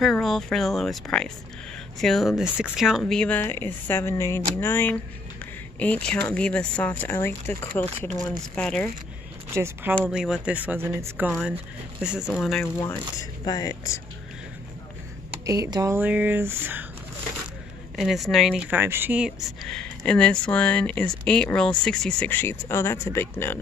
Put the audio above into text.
Per roll for the lowest price. So the 6 count Viva is $7.99. 8 count Viva Soft. I like the quilted ones better, which is probably what this was and it's gone. This is the one I want, but $8 and it's 95 sheets. And this one is 8 rolls, 66 sheets. Oh, that's a big no.